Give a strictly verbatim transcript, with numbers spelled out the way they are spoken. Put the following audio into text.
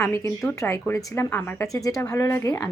আমি কিন্তু ট্রাই করেছিলাম, আমার কাছে যেটা ভালো লাগে। আমি।